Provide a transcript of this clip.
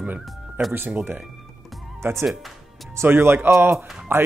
Every single day. That's it. So you're like, oh,